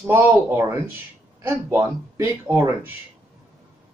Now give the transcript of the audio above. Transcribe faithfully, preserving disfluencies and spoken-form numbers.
Small orange and one big orange.